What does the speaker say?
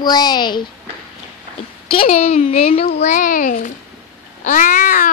Way. Getting in the way. Wow.